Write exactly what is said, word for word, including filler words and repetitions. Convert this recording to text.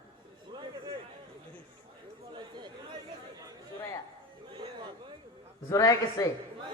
জোড়ায় গেছে।